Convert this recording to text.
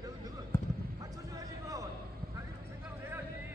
받쳐줘야지 이거. 달리는 생각을 해야지.